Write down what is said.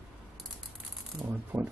9.